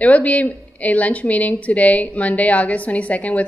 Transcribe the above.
There will be a lunch meeting today, Monday, August 22nd, with